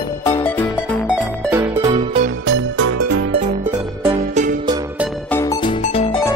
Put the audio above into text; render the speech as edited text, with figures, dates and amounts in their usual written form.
(no speech)